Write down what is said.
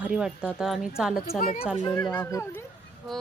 भारी वाटतं. आता आम्ही चालत चालत चाललेलो आहोत.